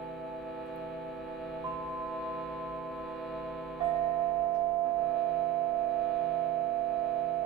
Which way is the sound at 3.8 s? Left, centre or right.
Right.